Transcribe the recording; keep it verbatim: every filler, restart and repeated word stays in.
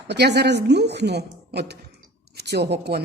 От я зараз дмухну от в цього коника.